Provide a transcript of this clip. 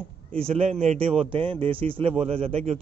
इसलिए नेटिव होते हैं, देसी इसलिए बोला जाता है क्योंकि।